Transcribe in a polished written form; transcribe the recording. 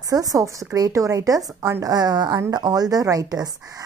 Success of creative writers and all the writers.